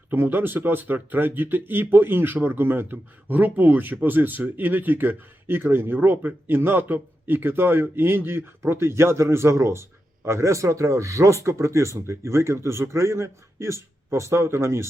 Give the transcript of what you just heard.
Тому в даній ситуації треба діяти і по іншим аргументам, групуючи позицію і не тільки і країн Європи, і НАТО, і Китаю, і Індії проти ядерних загроз. Агресора треба жорстко притиснути і викинути з України, і поставити на місце.